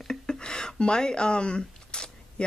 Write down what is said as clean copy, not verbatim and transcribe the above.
My